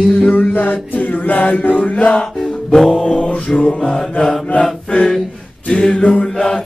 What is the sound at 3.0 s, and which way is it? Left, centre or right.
Music, left.